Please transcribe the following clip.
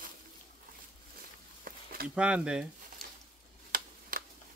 Kipande.